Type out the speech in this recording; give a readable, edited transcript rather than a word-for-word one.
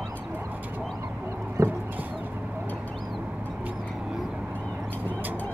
(no speech)